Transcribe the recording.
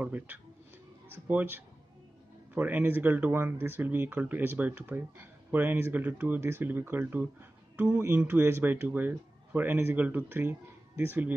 Orbit. Suppose for n is equal to 1, this will be equal to h by 2 pi. For n is equal to 2, this will be equal to 2 into h by 2 pi. For n is equal to 3, this will be